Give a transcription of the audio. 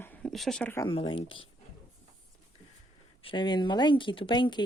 Ще Шархан маленький. Ще він маленький, тупенький.